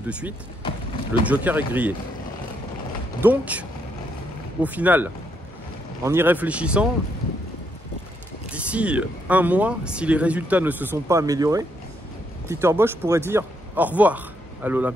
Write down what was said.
De suite, le joker est grillé. Donc, au final, en y réfléchissant, d'ici un mois, si les résultats ne se sont pas améliorés, Peter Bosz pourrait dire au revoir à l'Olympique.